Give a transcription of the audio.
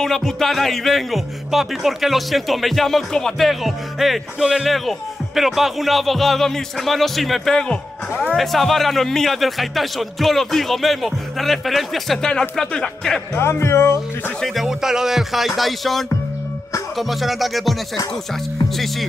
Una putada y vengo, papi, porque lo siento, me llaman Cobatego, yo delego, pero pago un abogado a mis hermanos y me pego. Esa barra no es mía, es del High Tyson, yo lo digo, Memo. Las referencias se traen al plato y las quemo. Cambio. Sí, te gusta lo del High Tyson. ¿Cómo se nota que pones excusas? Sí.